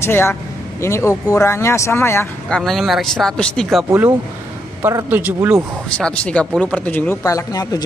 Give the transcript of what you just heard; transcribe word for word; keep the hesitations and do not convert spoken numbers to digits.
Ya. Ini ukurannya sama ya, karena ini merek seratus tiga puluh per tujuh puluh, seratus tiga puluh per tujuh puluh, peleknya tujuh.